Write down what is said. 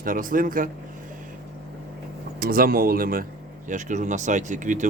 Рослинка. Замовили ми, я ж кажу, на сайті Квіти.